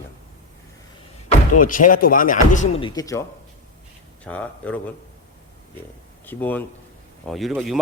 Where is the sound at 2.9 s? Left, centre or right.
Centre.